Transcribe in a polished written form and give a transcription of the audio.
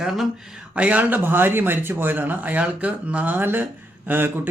കാരണം അയാളുടെ ഭാര്യ മരിച്ചു പോയതാണ്. അയാൾക്ക് 4 കുട്ടികൾ.